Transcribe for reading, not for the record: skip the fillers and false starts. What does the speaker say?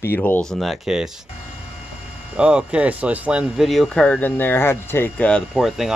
Speed holes in that case. Okay, so I slammed the video card in there. Had to take the port thing.